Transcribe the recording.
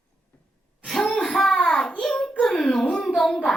평화 인권 운동가.